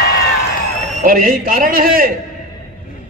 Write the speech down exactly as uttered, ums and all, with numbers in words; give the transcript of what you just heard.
और यही कारण है।